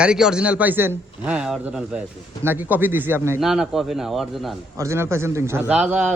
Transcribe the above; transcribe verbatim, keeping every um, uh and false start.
গাড়ি কি অরিজিনাল পাইছেন? হ্যাঁ, অরিজিনাল পেয়েছি। নাকি কপি দিছি আপনি? না না, কপি না, অরিজিনাল। অরিজিনাল পাইছেন তো ইনশাআল্লাহ? যা যা।